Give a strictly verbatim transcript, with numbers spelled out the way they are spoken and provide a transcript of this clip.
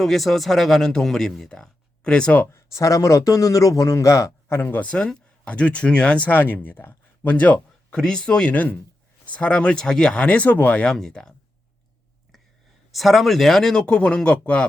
속에서 살아가는 동물입니다. 그래서 사람을 어떤 눈으로 보는가 하는 것은 아주 중요한 사안입니다. 먼저 그리스도인은 사람을 자기 안에서 보아야 합니다. 사람을 내 안에 놓고 보는 것과